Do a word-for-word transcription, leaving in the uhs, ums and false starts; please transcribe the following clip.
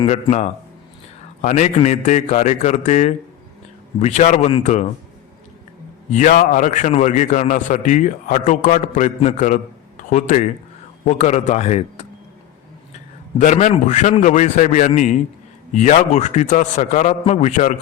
संघटना, अनेक नेते, कार्यकर्ते, विचारवंत या आरक्षण वर्गीकरणासाठी आटोकाट प्रयत्न करत होते व करत आहेत. दरम्यान भूषण गवई साहेब यांनी या गोष्टीचा सकारात्मक विचार.